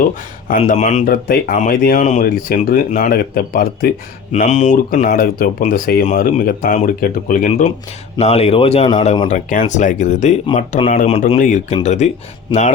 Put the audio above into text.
அந்த மன்றத்தை அமைதியான முறையில் சென்று நாடகத்தை பார்த்து நம் ஊருக்கு நாடகத்தை ஒப்பந்தம் செய்யுமாறு மிக தாழ்மையோடு கேட்டுக்கொள்கின்றோம். நாளை ரோஜா நாடக மன்றம் கேன்சல் ஆகிறது. மற்ற நாடக மன்றங்களும் இருக்கின்றது.